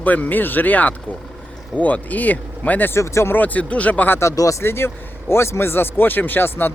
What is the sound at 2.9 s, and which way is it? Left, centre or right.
Speech, left.